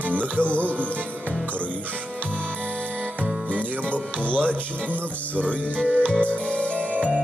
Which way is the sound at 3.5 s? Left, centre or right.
Left.